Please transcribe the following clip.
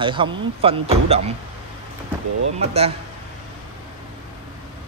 Hệ thống phanh chủ động của Mazda.